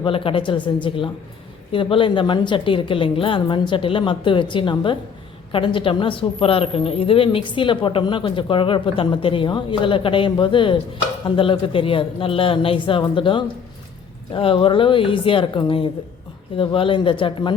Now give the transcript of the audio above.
போல் கடைச்சல் செஞ்சுக்கலாம். இது போல் இந்த மண் சட்டி இருக்குது இல்லைங்களா, அந்த மண் சட்டியில் மத்து வச்சு நம்ம கடைஞ்சிட்டோம்னா சூப்பராக இருக்குங்க. இதுவே மிக்சியில் போட்டோம்னா கொஞ்சம் குழகுழப்பு தன்மை தெரியும். இதில் கடையும் போது அந்தளவுக்கு தெரியாது, நல்லா நைஸாக வந்துடும். ஓரளவு ஈஸியாக இருக்குங்க இது. இது போல் இந்த மண்.